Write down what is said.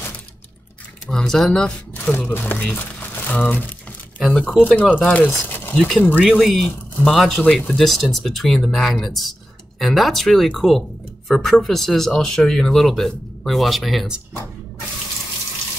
Is that enough? Put a little bit more meat. And the cool thing about that is you can really modulate the distance between the magnets. And that's really cool. For purposes, I'll show you in a little bit. Let me wash my hands.